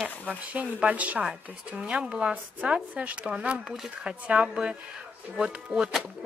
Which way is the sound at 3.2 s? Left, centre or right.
Centre.